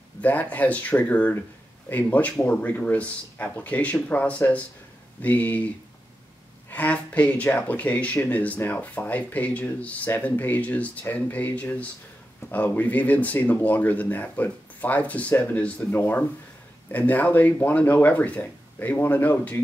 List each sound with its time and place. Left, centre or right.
0.2 s speech: centre
6.7 s speech: centre